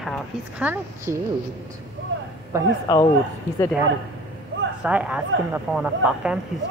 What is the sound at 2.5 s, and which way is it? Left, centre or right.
Speech, centre.